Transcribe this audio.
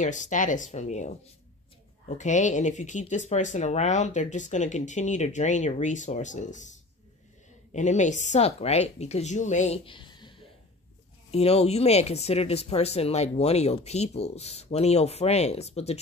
Or status from you. Okay? And if you keep this person around, they're just going to continue to drain your resources. And it may suck, right? Because you may have considered this person like one of your peoples, one of your friends. But the